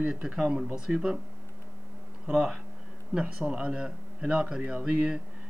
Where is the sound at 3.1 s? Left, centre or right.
Centre.